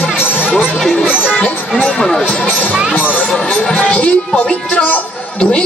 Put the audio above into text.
ही पवित्र धुनी.